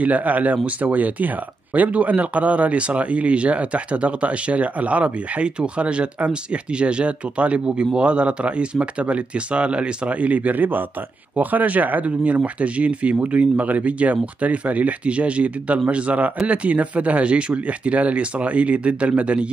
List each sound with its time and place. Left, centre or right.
0.0 s speech: right